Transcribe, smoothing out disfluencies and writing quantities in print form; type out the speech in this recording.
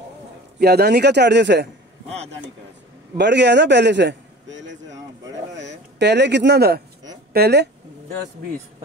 ये अदानी का चार्जेस है? हाँ, अदानी का है। बढ़ गया ना पहले से? पहले से हाँ बढ़ेला है। पहले कितना था? पहले 10-20।